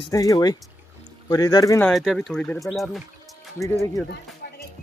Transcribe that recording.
ही वही। और इधर भी नहाए थे अभी थोड़ी देर पहले, आपने वीडियो देखी हो तो।